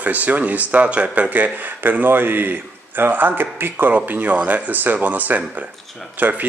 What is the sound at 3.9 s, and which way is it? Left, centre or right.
A man's voice, right.